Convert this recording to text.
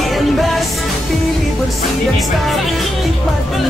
Best, pilih bersih dan stabil, khidmat.